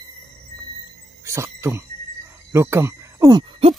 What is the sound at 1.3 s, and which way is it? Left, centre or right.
Speech, right.